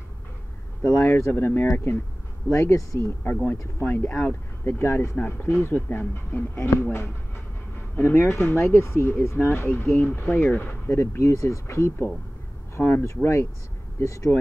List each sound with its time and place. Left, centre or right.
0.9 s speech: left
2.5 s speech: left
3.8 s speech: left